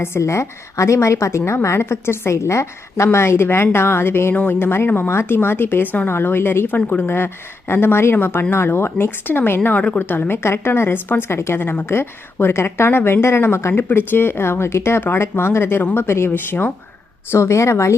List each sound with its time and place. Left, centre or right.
0.0 s a woman's voice: left
6.7 s speech: left
7.7 s speech: left
9.6 s speech: left
10.0 s a woman's voice: left
17.3 s a woman's voice: left